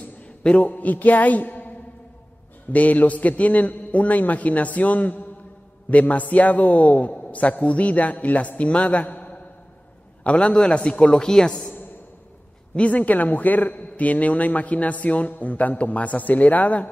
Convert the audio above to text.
Pero ¿y qué hay de los que tienen una imaginación demasiado sacudida y lastimada? Hablando de las psicologías, dicen que la mujer tiene una imaginación un tanto más acelerada.